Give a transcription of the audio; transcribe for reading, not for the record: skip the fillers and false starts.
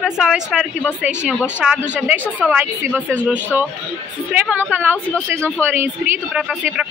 Pessoal, eu espero que vocês tenham gostado. Já deixa seu like se vocês gostou. Se inscreva no canal se vocês não forem inscritos para estar sempre